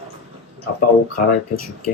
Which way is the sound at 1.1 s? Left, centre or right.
Left.